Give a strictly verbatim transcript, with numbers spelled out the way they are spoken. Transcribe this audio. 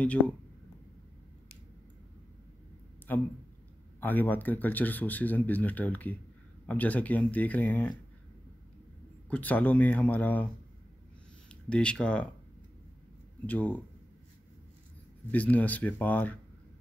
जो अब आगे बात करें culture resources and business travel की। अब जैसा कि हम देख रहे हैं, कुछ सालों में हमारा देश का जो बिज़नेस, व्यापार।